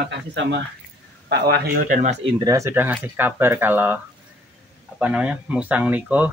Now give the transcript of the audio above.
Terima kasih sama Pak Wahyu dan Mas Indra sudah ngasih kabar kalau apa namanya musang Niko.